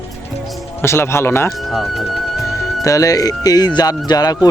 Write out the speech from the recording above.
আসলে ভালো না? হ্যাঁ, ভালো। তাহলে এই জাত যারা।